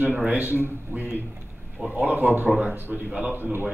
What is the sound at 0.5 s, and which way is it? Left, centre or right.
Speech, right.